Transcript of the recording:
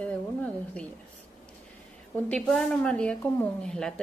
De 1 a 2 días. Un tipo de anomalía común es la